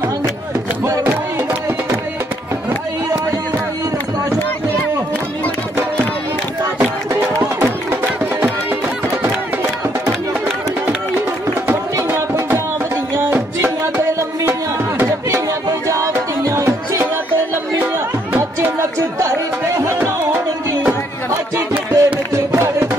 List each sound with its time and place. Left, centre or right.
7.3 s music: right
11.1 s music: right
18.8 s a sound: right
21.9 s music: right